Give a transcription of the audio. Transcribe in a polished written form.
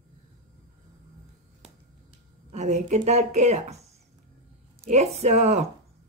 A ver qué tal queda. ¡Eso!